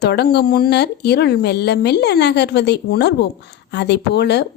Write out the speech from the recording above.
தொடங்கும் முன்னர் இருள் மெல்ல மெல்ல நகர்வதை உணர்வோம். அதை போல.